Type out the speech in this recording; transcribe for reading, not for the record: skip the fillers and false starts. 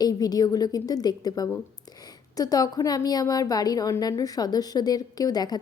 এই ভিডিওগুলো কিন্তু দেখতে পাবো। তো তখন আমি আমার বাড়ির অন্যান্য সদস্যদেরকেও দেখাতে।